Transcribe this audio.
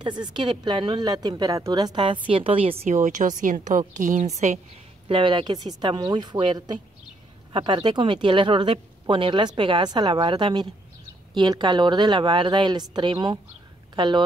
Es que de plano la temperatura está a 118, 115. La verdad que sí está muy fuerte. Aparte cometí el error de ponerlas pegadas a la barda, miren. Y el calor de la barda, el extremo calor.